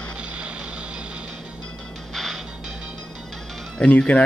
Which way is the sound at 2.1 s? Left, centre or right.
Centre.